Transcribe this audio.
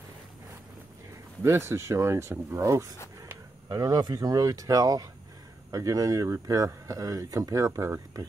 This is showing some growth. I don't know if you can really tell. Again, I need to compare pair of